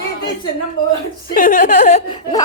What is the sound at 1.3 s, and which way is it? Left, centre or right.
Speech, left.